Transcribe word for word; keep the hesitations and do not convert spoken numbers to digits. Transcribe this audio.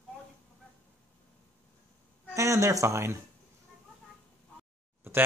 And they're fine. But that